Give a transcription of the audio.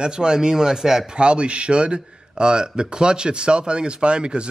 That's what I mean when I say I probably should. The clutch itself I think is fine because